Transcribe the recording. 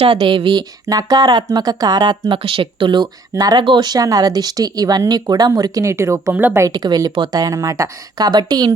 దేవి, నకారాత్మక కారాత్మక శక్తులు, నరఘోష, నరదిష్టి ఇవన్నీ కూడా మురికి నీటి రూపంలో బయటికి వెళ్ళిపోతాయన్నమాట. కాబట్టి.